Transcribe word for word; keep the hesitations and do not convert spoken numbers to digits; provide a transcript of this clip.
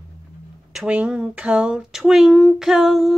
Twinkle, twinkle.